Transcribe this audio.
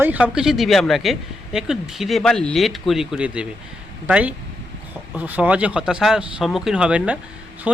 ওই সব কিছু দিবে আপনাকে, একটু ধীরে বা লেট করে করে দেবে। তাই সহজে হতাশার সম্মুখীন হবেন না।